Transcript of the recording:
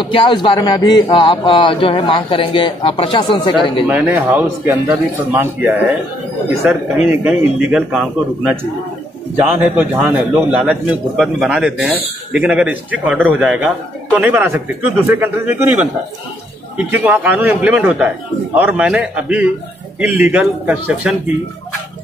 क्या इस बारे में अभी आप जो है मांग करेंगे, प्रशासन से करेंगे? मैंने हाउस के अंदर भी मांग किया है कि सर कहीं न कहीं इलीगल काम को रुकना चाहिए। जान है तो जहान है। लोग लालच में गुर्बत में बना लेते हैं, लेकिन अगर स्ट्रिक्ट ऑर्डर हो जाएगा तो नहीं बना सकते। क्यों दूसरे कंट्रीज में क्यों नहीं बनता? क्योंकि वहाँ कानून इम्प्लीमेंट होता है। और मैंने अभी इलीगल कंस्ट्रक्शन की।